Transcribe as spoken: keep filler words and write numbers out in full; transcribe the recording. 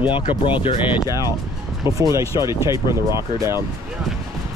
Waka brought their edge out before they started tapering the rocker down. Yeah.